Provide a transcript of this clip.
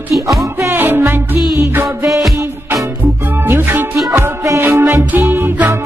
Open Montego Bay. New City open Montego.